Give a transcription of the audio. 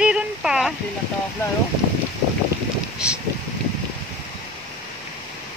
Meron pa. Sila tabla, oh.